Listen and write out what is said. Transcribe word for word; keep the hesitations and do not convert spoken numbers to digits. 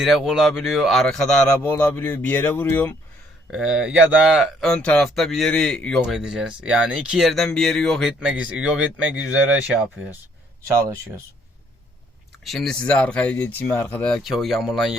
Direk olabiliyor, arkada araba olabiliyor, bir yere vuruyorum. Ee, ya da ön tarafta bir yeri yok edeceğiz. Yani iki yerden bir yeri yok etmek yok etmek üzere şey yapıyoruz. Çalışıyoruz. Şimdi size arkaya geçeyim, arkadaki o yamulan.